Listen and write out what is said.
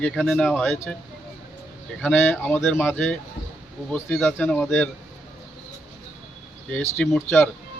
এখানে নেওয়া হয়েছে। এখানে আমাদের মাঝে উপস্থিত আছেন আমাদের এসটি মোর্চার।